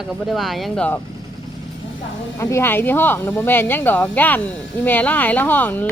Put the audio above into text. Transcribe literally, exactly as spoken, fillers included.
ก็บ่ได้ว่าหยังดอก อันที่ไห้ที่ห้องน่ะบ่แม่นหยังดอกย่านอีแม่ละไห้ละห้อง。